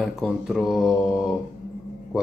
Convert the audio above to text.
Contro.